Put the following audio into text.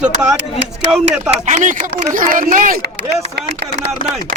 ताट हिसकावून नेतात. आम्ही खपून घेणार नाही. हे सहन करणार नाही.